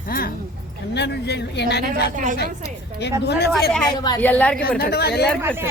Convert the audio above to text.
हा, कन्नड येणारे जास्त लोक आहेत. एक दोनच येत नाही. ಎಲ್ಲಾರ್ಗೂ ಬರ್ತದೆ, ಎಲ್ಲಾರ್ಗೂ ಬರ್ತದೆ.